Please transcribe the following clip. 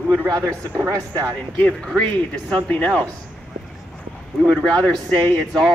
We would rather suppress that and give creed to something else. We would rather say it's all